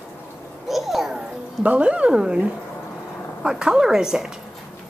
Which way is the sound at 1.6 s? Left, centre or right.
Centre.